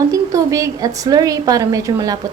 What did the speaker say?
Konting tubig at slurry para medyo malapot.